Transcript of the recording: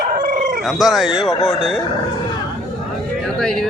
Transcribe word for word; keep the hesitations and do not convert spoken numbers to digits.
ఎంతనా ఇవి ఒక్కొక్కటి? ఎంత? ఐదు.